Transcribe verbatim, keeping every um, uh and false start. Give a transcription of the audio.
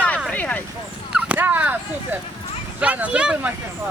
Прыгай. Да, супер. Жанна, зроби мастер-клас.